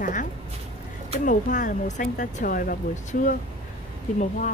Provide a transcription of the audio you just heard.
Sáng. Cái màu hoa là màu xanh da trời và buổi trưa thì màu hoa.